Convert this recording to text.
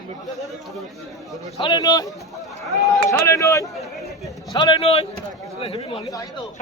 9.5, 9.5, 9.5। Heavy মাল।